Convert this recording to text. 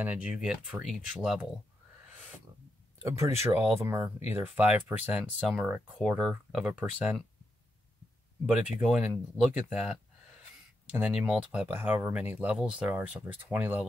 You get for each level. I'm pretty sure all of them are either 5%, some are a quarter of a percent. But if you go in and look at that, and then you multiply by however many levels there are, so if there's 20 levels,